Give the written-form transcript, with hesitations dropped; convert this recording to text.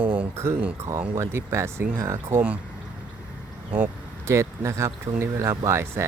งครึ่งของวันที่ 8 สิงหาคม 67 นะครับ ช่วงนี้เวลาบ่ายแส